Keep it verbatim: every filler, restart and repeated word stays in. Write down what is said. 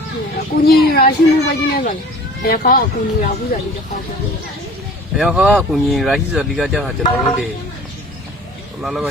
အကူညီရာရှိမှုပဲကျင်းနေပါလေ။အရခေါအကူညီရာဘူးစားဒီတစ်ခါပြောလို့ အယောခအကူညီရာရှိစဒီကကြဟာကျွန်တော်တို့တွေလာလာ။